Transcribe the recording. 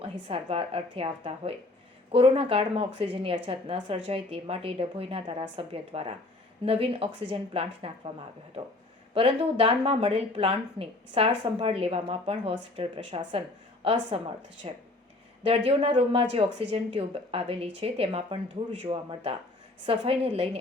અહીં સારવાર અર્થે આવતા હોય. કોરોના કાળમાં ઓક્સિજનની અછત ન સર્જાય તે માટે ડભોઈના ધારાસભ્ય દ્વારા નવીન ઓક્સિજન પ્લાન્ટ નાખવામાં આવ્યો હતો, પરંતુ દાનમાં મળેલ પ્લાન્ટની સાર સંભાળ લેવામાં પણ હોસ્પિટલ પ્રશાસન અસમર્થ છે. દર્દીઓના રૂમમાં જે ઓક્સિજન ટ્યુબ આવેલી છે તેમાં પણ ધૂળ જોવા મળતા સફાઈને લઈને.